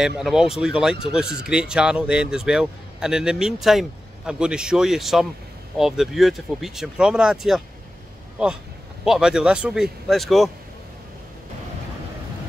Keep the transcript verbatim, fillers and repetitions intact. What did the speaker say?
Um, and I'll also leave a link to Lucy's great channel at the end as well. And in the meantime, I'm going to show you some of the beautiful beach and promenade here. Oh, what a video this will be. Let's go.